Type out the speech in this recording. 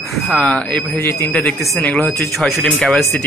এই পাশে যে তিনটা দেখতেছেন এগুলো হচ্ছে 600 ডিম ক্যাপাসিটি।